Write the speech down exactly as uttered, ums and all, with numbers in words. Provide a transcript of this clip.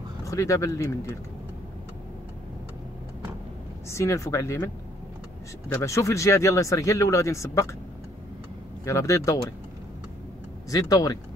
دخلي دابا اليمين ديالك، ال signal فوق على اليمين. دابا شوفي الجهة ديال اليسار هي الأولى غادي نسبق. يلا بداي تدوري، زيد دوري.